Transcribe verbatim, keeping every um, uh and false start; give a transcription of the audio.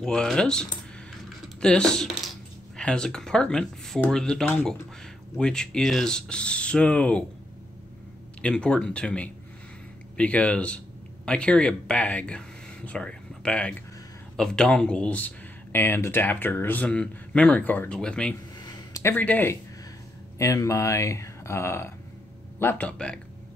Was this has a compartment for the dongle, which is so important to me because I carry a bag, sorry, a bag of dongles and adapters and memory cards with me every day in my uh, laptop bag.